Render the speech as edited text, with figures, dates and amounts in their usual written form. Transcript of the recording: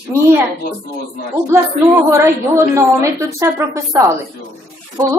Ні. Обласного значення. Обласного, районного, ми тут все прописали. Все.